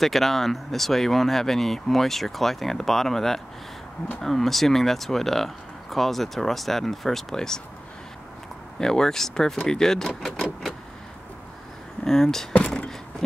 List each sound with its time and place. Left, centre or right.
0.0 s speech: centre
8.7 s speech: centre
12.0 s speech: centre
12.5 s a sound: left